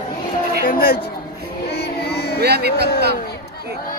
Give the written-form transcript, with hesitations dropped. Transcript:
Kuya, may pang.